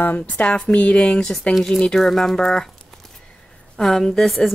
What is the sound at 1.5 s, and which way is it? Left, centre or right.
Speech, centre.